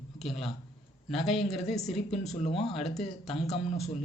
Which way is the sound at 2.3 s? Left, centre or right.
Left.